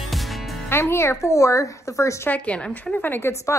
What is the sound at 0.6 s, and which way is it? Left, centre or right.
Speech, left.